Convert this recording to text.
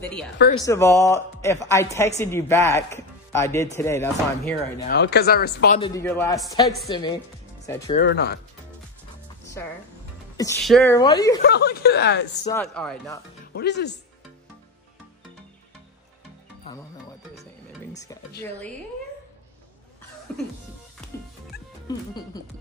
Video. First of all, if I texted you back, I did today. That's why I'm here right now, because I responded to your last text to me. Is that true or not? Sure. Sure. Why do you look at that? Such. All right, now, what is this? I don't know what they're saying. They're being sketch. Really?